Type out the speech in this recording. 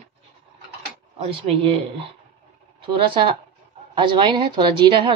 और इसमें ये थोड़ा सा अजवाइन है, थोड़ा जीरा है।